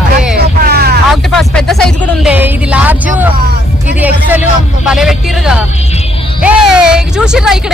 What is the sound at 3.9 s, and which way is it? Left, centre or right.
Speech, centre.